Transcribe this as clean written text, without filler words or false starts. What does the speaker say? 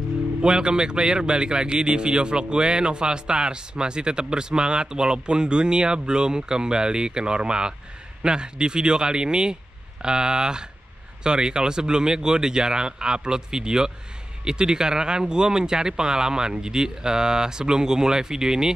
Welcome back player, balik lagi di video vlog gue Noval Stars. Masih tetap bersemangat walaupun dunia belum kembali ke normal. Nah, di video kali ini, sorry kalau sebelumnya gue udah jarang upload video. Itu dikarenakan gue mencari pengalaman. Jadi sebelum gue mulai video ini,